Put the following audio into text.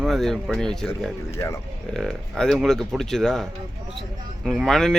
அது பண்ணி வச்சிருக்காரு. கல்யாணம். அது உங்களுக்கு பிடிச்சதா? பிடிச்சது. உங்களுக்கு மன.